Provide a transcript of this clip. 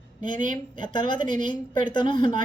తర్వాత నేనేం పెడతానో.